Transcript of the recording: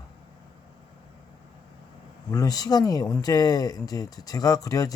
물론 시간이 언제 이제 제가 그려진.